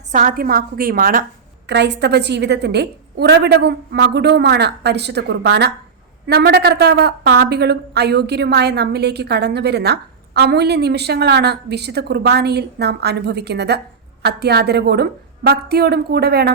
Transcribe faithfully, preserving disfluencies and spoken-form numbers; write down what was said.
സാധ്യമാക്കുകയുമാണ്. ക്രൈസ്തവ ജീവിതത്തിന്റെ ഉറവിടവും മകുടവുമാണ് പരിശുദ്ധ കുർബാന. നമ്മുടെ കർത്താവ് പാപികളും അയോഗ്യരുമായ നമ്മിലേക്ക് കടന്നുവരുന്ന അമൂല്യ നിമിഷങ്ങളാണ് വിശുദ്ധ കുർബാനയിൽ നാം അനുഭവിക്കുന്നത്. അത്യാദരവോടും ഭക്തിയോടും കൂടെ വേണം.